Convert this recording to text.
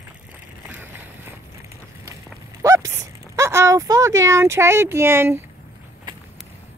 Whoops. Uh-oh, fall down. Try again.